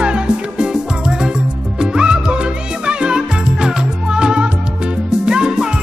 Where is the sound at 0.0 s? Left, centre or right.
Right.